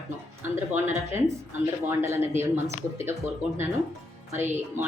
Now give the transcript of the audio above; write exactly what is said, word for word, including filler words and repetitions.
అందరూ బాగున్నారా ఫ్రెండ్స్? అందరూ బాగుండాలనే దేవుని మనస్ఫూర్తిగా కోరుకుంటున్నాను. మరి.